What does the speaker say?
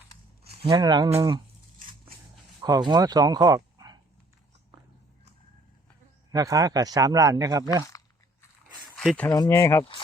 เงี้ยหลังหนึ่ง ขอกงัวสองคอก ราคากับ3 ล้านนะครับเนาะ ติดถนนไงครับ